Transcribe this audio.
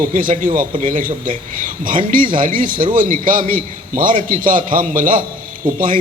सोफेसाठी वापरलेला शब्द आहे. भांडी झाली सर्व निकामी, मार तिचा थांबला उपाय.